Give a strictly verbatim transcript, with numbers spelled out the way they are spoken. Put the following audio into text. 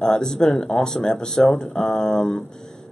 Uh, this has been an awesome episode. Um,